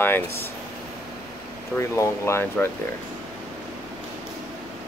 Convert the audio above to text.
Lines. Three long lines right there.